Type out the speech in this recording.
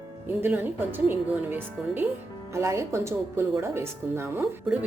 ఇందులోని కొంచెం ఇంగువను వేసుకోండి. అలాగే కొంచెం ఉప్పును కూడా వేసుకుందాము. ఇప్పుడు.